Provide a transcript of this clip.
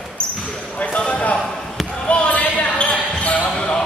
係手得球。